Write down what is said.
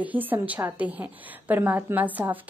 ही समझाते हैं। परमात्मा साफ।